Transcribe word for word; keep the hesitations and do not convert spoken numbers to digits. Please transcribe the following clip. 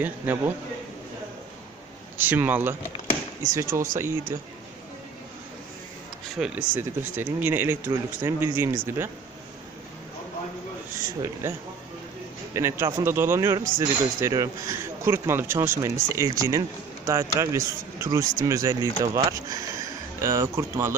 Ne bu? Çin malı. İsveç olsa iyiydi. Şöyle size de göstereyim. Yine Electrolux'ten bildiğimiz gibi. Şöyle. Ben etrafında dolanıyorum, size de gösteriyorum. Kurutmalı bir çamaşır makinesi L G'nin Dry ve True Steam özelliği de var. Ee, kurutmalı.